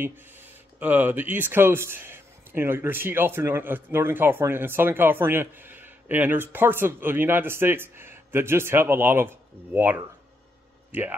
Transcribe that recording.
The East Coast, you know, there's heat all through Northern California and Southern California, and there's parts of the United States that just have a lot of water. Yeah.